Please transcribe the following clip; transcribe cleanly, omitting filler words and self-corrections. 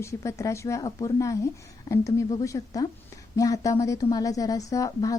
तुळशीपत्राशिवाय अपूर्ण आहे. आणि तुम्ही बघू शकता, मी हातामध्ये तुम्हाला जरासा भाग.